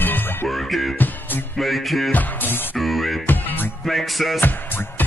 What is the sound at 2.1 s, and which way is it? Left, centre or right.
Music, left.